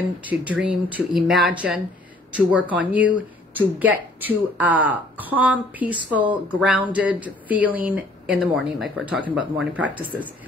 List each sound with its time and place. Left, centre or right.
0.2 s speech: centre